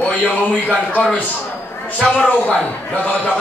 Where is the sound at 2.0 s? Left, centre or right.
Centre.